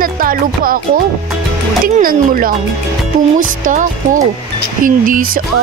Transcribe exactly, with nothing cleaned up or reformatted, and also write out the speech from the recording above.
Natalo pa ako. Tingnan mo lang, pumusta ako. Hindi sa